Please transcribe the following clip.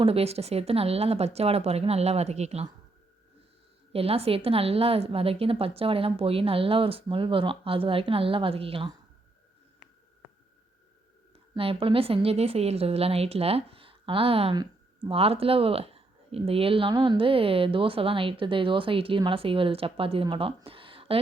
பூண்டு பேஸ்ட்டை சேர்த்து நல்லா அந்த பச்சை வாடை போகிற வரைக்கும் நல்லா வதக்கிக்கலாம். எல்லாம் சேர்த்து நல்லா வதக்கி அந்த பச்சை வாடையெல்லாம் போய் நல்லா ஒரு ஸ்மெல் வரும். அது வரைக்கும் நல்லா வதக்கிக்கலாம். நான் எப்பொழுதுமே செஞ்சதே செய்யறதில்ல நைட்டில். ஆனால் வாரத்தில் இந்த 7 நாளும் வந்து தோசை தான் நைட்டு. தோசை இட்லி இது மாதிரிலாம் செய்வது, சப்பாத்தி இது மட்டும். அதே.